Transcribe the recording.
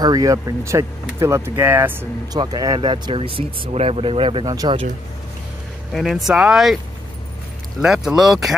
Hurry up and check, fill up the gas, and so I can add that to their receipts or whatever they're gonna charge her. And inside, left a little.